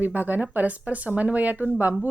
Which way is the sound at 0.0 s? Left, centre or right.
Right.